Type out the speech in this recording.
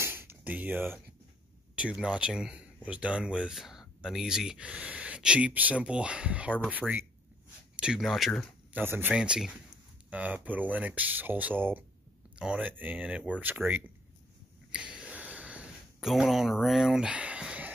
The tube notching was done with an easy, cheap, simple Harbor Freight tube notcher. Nothing fancy. Put a Lenox hole saw on it and it works great. Going on around.